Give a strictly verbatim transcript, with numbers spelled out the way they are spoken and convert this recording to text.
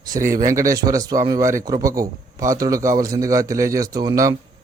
శ్రీ వెంకటేశ్వర స్వామి వారి కృపకు పాత్రులు కావాల్సిందిగా తెలియజేస్తూ ఉన్నాం.